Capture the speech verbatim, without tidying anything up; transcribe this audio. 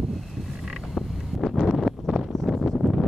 (no speech)